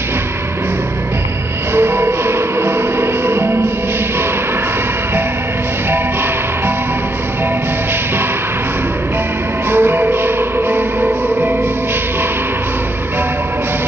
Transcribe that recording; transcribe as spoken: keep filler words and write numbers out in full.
(no speech)